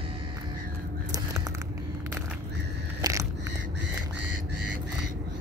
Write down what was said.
(no speech)